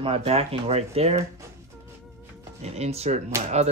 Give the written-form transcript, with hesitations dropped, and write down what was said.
My backing right there and insert my other.